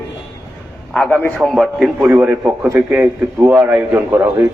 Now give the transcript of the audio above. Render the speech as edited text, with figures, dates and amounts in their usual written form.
আগামী সোমবার দিন পরিবারের পক্ষ থেকে একটি দোয়ার আয়োজন করা হয়েছে।